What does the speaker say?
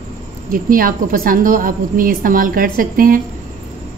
जितनी आपको पसंद हो आप उतनी इस्तेमाल कर सकते हैं।